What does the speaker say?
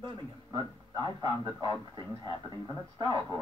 Birmingham. But I found that odd things happen even at Stourport.